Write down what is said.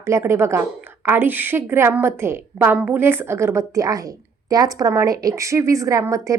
आपल्याकडे बघा 250 ग्रॅममध्ये बांबूलेस अगरबत्ती आहे, त्याचप्रमाणे 120 ग्रॅममध्ये.